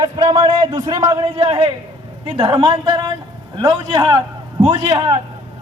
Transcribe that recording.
त्याचप्रमाणे दुसरी मागणी जी आहे ती धर्मांतरण, लव जिहाद, भू जिहाद.